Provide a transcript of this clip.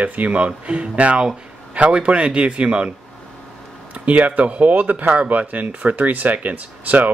DFU mode. Now, how we put it in DFU mode? You have to hold the power button for 3 seconds. So